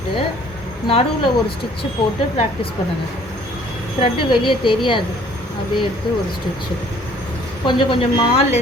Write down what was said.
நடுவில் ஒரு ஸ்டிச்சு போட்டு ப்ராக்டிஸ் பண்ணுங்கள். த்ரெட்டு வெளியே தெரியாது. அப்படியே எடுத்து ஒரு ஸ்டிச்சு கொஞ்சம் கொஞ்சமாக.